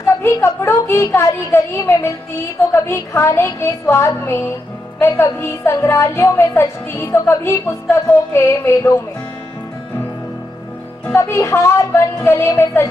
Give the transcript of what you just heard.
कभी कपड़ों की कारीगरी में मिलती तो कभी खाने के स्वाद में। मैं कभी संग्रहालयों में सजती तो कभी पुस्तकों के मेलों में। कभी हार बन गले में।